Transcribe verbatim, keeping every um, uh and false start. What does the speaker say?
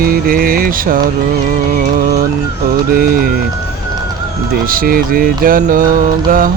রে স্মরণ, ওরে দেশের জনগণ।